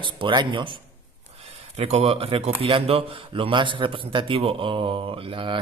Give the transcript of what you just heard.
Por años, recopilando lo más representativo o las